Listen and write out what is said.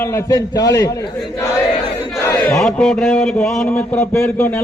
నశించాలి. ఆటో డ్రైవర్లకు వాహన మిత్ర పేరుతో.